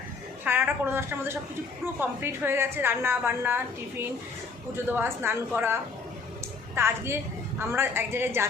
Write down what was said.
9:30 9:45-র মধ্যে সব কিছু পুরো কমপ্লিট হয়ে গেছে, রান্না বান্না, টিফিন, পুজো দেওয়া, স্নান করা। তা আজকে আমরা এক জায়গায় যাচ্ছি।